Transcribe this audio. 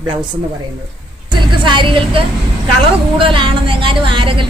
Blouse എന്ന് പറയുന്നത്. Silk സാരികൾക്ക് colour കൂടുതലാണെന്ന് എങ്ങാനും ആരെങ്കിലും